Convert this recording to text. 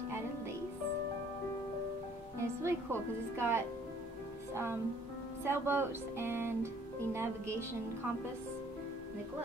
Added lace. And it's really cool because it's got some sailboats and the navigation compass and the globe.